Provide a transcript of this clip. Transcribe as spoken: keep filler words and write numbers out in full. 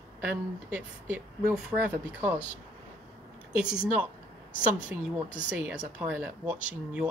And it, it will forever, because it is not something you want to see as a pilot, watching your